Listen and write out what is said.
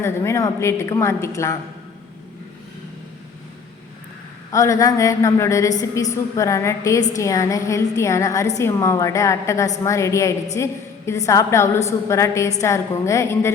வந்ததுமே நம்ம பிளேட்டுக்கு மாற்றிக்கலாம். அவ்வளோதாங்க, நம்மளோட ரெசிபி சூப்பரான டேஸ்டியான ஹெல்த்தியான அரிசி உப்புமா வடை அட்டகாசமாக ரெடி ஆகிடுச்சு. இது சாப்பிட அவ்வளோ சூப்பராக டேஸ்ட்டாக இருக்குங்க. இந்த